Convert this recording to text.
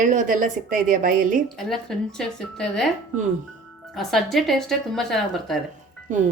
ಎಳ್ಳು ಅದೆಲ್ಲ ಸಿಗ್ತಾ ಇದೆಯಾ ಬಾಯಲ್ಲಿ? ಎಲ್ಲ ಕ್ರಂಚಿಯಾಗಿ ಸಿಗ್ತಾ ಇದೆ. ಆ ಸಜ್ಜೆ ಟೇಸ್ಟೇ ತುಂಬ ಚೆನ್ನಾಗಿ ಬರ್ತಾ ಇದೆ.